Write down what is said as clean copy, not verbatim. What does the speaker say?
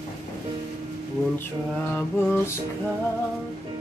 When troubles come.